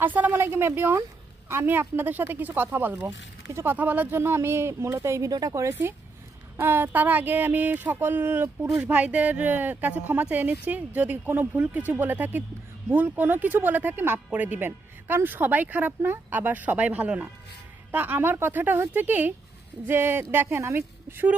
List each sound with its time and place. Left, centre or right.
0.0 s speech: right
0.3 s speech: right
3.5 s speech: right
3.8 s speech: right
4.1 s speech: right
5.3 s a woman's voice: right
6.6 s speech: right
8.8 s speech: right